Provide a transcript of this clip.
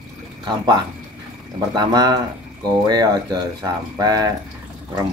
Gampang. Yang pertama, kowe aja sampai.